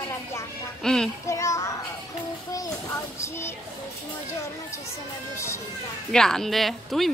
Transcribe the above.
Arrabbiata. Però comunque oggi, l'ultimo giorno, ci sono riuscita. Grande. Tu?